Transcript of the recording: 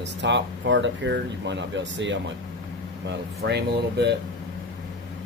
This top part up here, you might not be able to see on my frame a little bit.